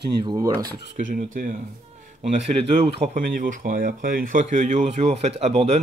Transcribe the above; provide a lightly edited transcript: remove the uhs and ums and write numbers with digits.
Petit niveau, voilà, c'est tout ce que j'ai noté. On a fait les deux ou trois premiers niveaux, je crois. Et après, une fois que Yozio en fait abandonne,